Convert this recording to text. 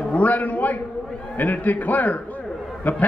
Red and white, and it declares the